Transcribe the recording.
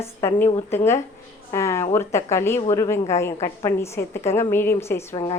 தண்ணி ஊற்றுங்க. ஒரு தக்காளி, ஒரு வெங்காயம் கட் பண்ணி சேர்த்துக்கோங்க. மீடியம் சைஸ் வெங்காயம்.